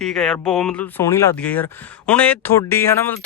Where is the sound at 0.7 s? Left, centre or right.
Centre.